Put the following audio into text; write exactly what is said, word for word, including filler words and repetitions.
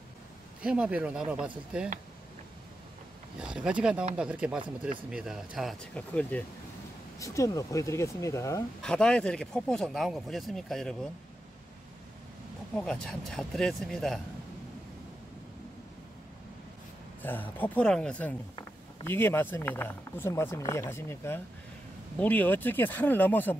테마별로 나눠봤을 때 여러 가지가 나온다, 그렇게 말씀을 드렸습니다. 자, 제가 그걸 이제 실전으로 보여드리겠습니다. 바다에서 이렇게 폭포수 나온 거 보셨습니까, 여러분? 폭포가 참 잘 들어있습니다. 자, 폭포라는 것은 이게 맞습니다. 무슨 말씀인지 이해 가십니까? 물이 어떻게 산을 넘어서